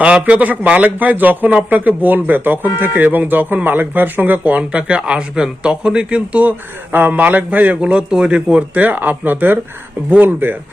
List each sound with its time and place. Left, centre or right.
0.0 s speech: right
6.9 s speech: right